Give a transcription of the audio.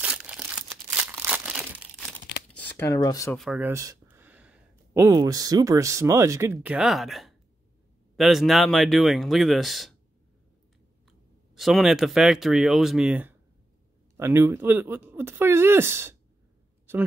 It's kind of rough so far, guys. Oh, super smudge. Good God. That is not my doing. Look at this. Someone at the factory owes me a new... What the fuck is this? Someone